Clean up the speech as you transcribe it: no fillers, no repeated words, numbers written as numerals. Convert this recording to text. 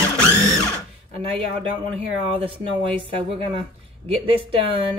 I know y'all don't want to hear all this noise, so we're going to get this done.